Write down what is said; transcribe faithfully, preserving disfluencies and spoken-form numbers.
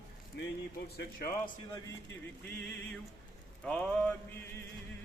Нині і повсякчас і на віки віків. Амінь.